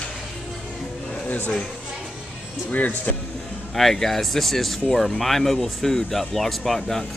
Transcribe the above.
That is a weird stuff. Alright guys, this is for mymobilefood.blogspot.com.